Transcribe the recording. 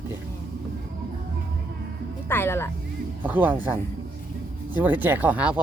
มันตายแล้วล่ะ เอาคือวางสั่นสิบ่ได้แจกข้าวหาพอ